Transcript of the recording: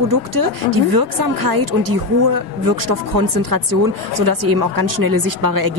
Produkte, die Wirksamkeit und die hohe Wirkstoffkonzentration, sodass sie eben auch ganz schnelle sichtbare Ergebnisse